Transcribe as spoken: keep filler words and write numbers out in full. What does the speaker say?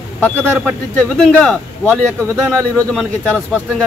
పక్కదారి పట్టించే విధంగా వాళ్ళ యొక్క విధానాలు ఈరోజు మనకి చాలా స్పష్టంగా.